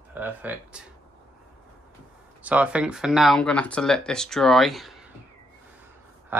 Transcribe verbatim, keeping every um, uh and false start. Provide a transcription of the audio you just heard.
Perfect. So I think for now I'm gonna have to let this dry.